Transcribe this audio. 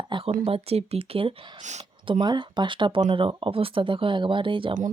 এখন বাজছে বিকেল তোমার 5:15। অবস্থা দেখো একবারে যেমন।